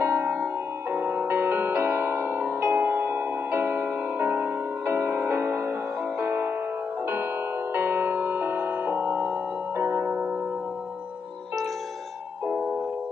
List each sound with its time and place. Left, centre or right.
0.0 s music: right
7.7 s music: right